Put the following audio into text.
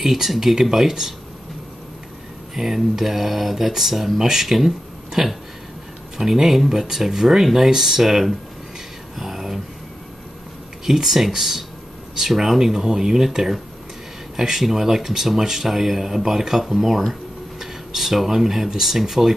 8 gigabyte, and that's Mushkin. Funny name, but very nice heat sinks surrounding the whole unit there. Actually, you know, I liked them so much that I bought a couple more. So I'm going to have this thing fully